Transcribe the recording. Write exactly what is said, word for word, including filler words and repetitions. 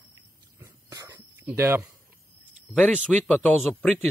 They're very sweet, but also pretty.